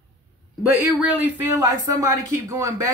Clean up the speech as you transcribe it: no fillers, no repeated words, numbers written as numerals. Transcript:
But it really feel like somebody keep going back.